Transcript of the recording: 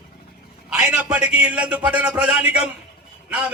అయినప్పటికీ ఇల్లందు పట్టణ ప్రజానికం నా.